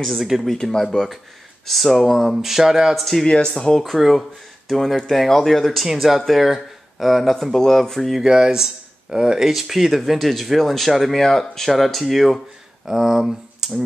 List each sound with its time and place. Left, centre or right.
0.0 s speech: centre
3.0 s speech: centre
3.3 s speech: left; by 7.3 s centre
7.3 s speech: centre
8.2 s speech: centre
9.4 s speech: centre